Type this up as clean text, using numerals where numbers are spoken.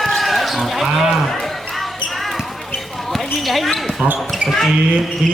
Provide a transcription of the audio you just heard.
ออกมา ให้ยิงอย่าให้ยิง ป๊อกสกรีนทิ้ง